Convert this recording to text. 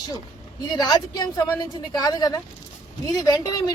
ఇది రాజకీయం సంబంధించింది కాదు కదా. ఇది వెంటనే.